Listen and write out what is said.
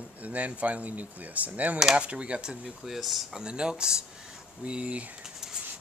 And then finally nucleus. And then after we got to the nucleus on the notes, we